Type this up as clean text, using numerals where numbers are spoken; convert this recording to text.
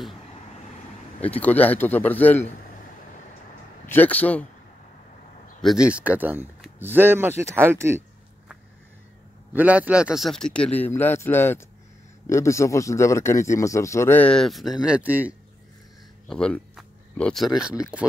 הייתי קודח איתו את הברזל, ג'קסו ודיסק קטן. זה מה שהתחלתי. ולאט לאט אספתי כלים, לאט לאט. ובסופו של דבר קניתי מסור שורף, נהניתי. אבל לא צריך לקפוץ.